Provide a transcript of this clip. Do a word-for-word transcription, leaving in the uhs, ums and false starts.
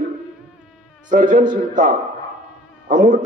सर्जनशीलता, अमूर्त.